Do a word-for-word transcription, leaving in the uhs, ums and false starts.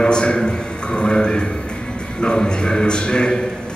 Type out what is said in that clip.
予選熊谷で生の左足で。